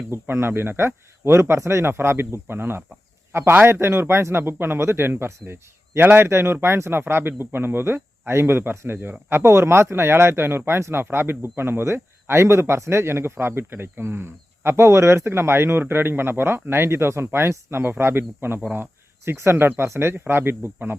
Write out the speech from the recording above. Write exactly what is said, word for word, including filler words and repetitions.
Book பண்ணேன் அப்படின்னாக்கா ஒரு பர்சன்டேஜ் நான் ப்ராஃபிட் புக் பண்ணேன்னு அர்த்தம். அப்போ ஆயிரத்தி ஐநூறு பாயிண்ட்ஸ் நான் புக் பண்ணும்போது டென் பர்சன்டேஜ். ஏழாயிரத்தி ஐநூறு பாயிண்ட்ஸ் நான் ப்ராஃபிட் புக் பண்ணும்போது ஐம்பது பர்சன்டேஜ் வரும். அப்போ ஒரு மாதத்துக்கு நான் ஏழாயிரத்தி ஐநூறு பாயிண்ட்ஸ் நான் ப்ராஃபிட் புக் பண்ணும்போது ஐம்பது பர்சன்டேஜ் எனக்கு ப்ராஃபிட் கிடைக்கும். அப்போ ஒரு வருஷத்துக்கு நம்ம ஐநூறு ட்ரேடிங் பண்ண போகிறோம். Ninety thousand points நம்ம ப்ராஃபிட் புக் பண்ண போகிறோம். Six hundred percentage profit book பண்ண.